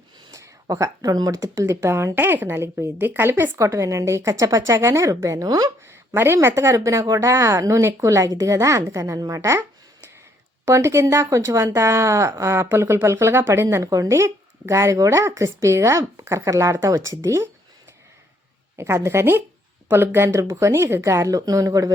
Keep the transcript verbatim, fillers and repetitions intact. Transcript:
ఒక రెండు మూడు తిప్పులు తిప్పామంటే ఇక నలిగిపోయిద్ది. కలిపేసుకోవటమేనండి. కచ్చపచ్చగానే రుబ్బాను. మరీ మెత్తగా రుబ్బినా కూడా నూనె ఎక్కువ లాగిద్ది కదా, అందుకని అనమాట. పొంటి కింద కొంచెం అంతా పలుకులు పలుకులుగా పడింది అనుకోండి, గారి కూడా క్రిస్పీగా కరకరలాడుతూ వచ్చిద్ది. ఇక అందుకని పలుకుగాని రుబ్బుకొని ఇక గారెలు నూనె కూడా.